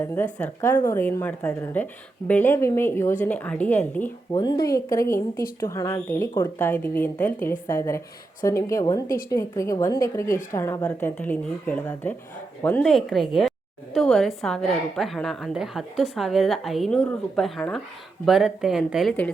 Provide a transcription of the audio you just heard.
ಅಂದರೆ ಸರ್ಕಾರದವ್ರು ಏನು ಮಾಡ್ತಾಯಿದ್ರು ಅಂದರೆ, ಬೆಳೆ ವಿಮೆ ಯೋಜನೆ ಅಡಿಯಲ್ಲಿ ಒಂದು ಎಕರೆಗೆ ಇಂತಿಷ್ಟು ಹಣ ಅಂತೇಳಿ ಕೊಡ್ತಾ ಇದ್ದೀವಿ ಅಂತೇಳಿ ತಿಳಿಸ್ತಾ ಇದ್ದಾರೆ. ಸೊ ನಿಮಗೆ ಒಂದಿಷ್ಟು ಎಕರೆಗೆ, ಒಂದು ಎಕರೆಗೆ ಎಷ್ಟು ಹಣ ಬರುತ್ತೆ ಅಂತ ಹೇಳಿ ನೀವು ಕೇಳೋದಾದರೆ, ಒಂದು ಎಕರೆಗೆ 10,500 ರೂಪಾಯಿ ಹಣ, ಅಂದರೆ 10,500 ರೂಪಾಯಿ ಹಣ ಬರುತ್ತೆ ಅಂತ ಹೇಳಿ.